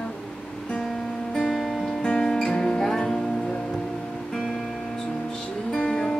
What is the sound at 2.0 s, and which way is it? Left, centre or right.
Music, left.